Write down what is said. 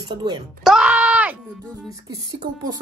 Tá doendo. Ai! Meu Deus, eu esqueci que eu posso.